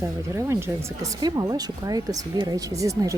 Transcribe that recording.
Гривень джинсики Slim, але шукаєте собі речі зі знижечкою.